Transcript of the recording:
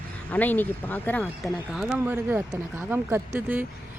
ஆனால் இன்றைக்கி பார்க்குறேன், அத்தனை காகம் வருது, அத்தனை காகம் கத்துது.